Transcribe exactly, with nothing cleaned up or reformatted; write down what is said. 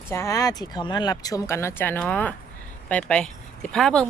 จ้าที่เขามารับชมกันเนาะจ้าเนาะ ไปไปสิพาเบิ่ง